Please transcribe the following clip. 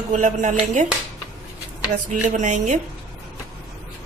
गोला बना लेंगे, रसगुल्ले बनाएंगे।